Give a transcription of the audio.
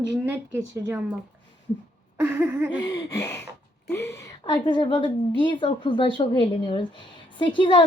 Cinnet geçireceğim bak. Arkadaşlar, bu arada biz okulda çok eğleniyoruz. 8